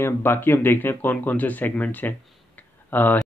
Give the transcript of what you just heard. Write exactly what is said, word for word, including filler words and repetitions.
बाकी हम देखते हैं कौन कौन से सेगमेंट्स हैं।